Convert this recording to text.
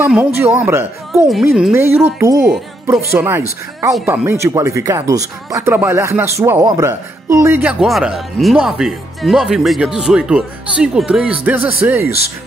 Mão de obra com Mineiro Tour. Profissionais altamente qualificados para trabalhar na sua obra. Ligue agora, 99618 5316.